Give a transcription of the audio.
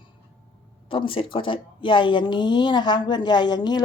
ต้มเสร็จก็จะใหญ่อย่างนี้นะคะ เพื่อนใหญ่อย่างนี้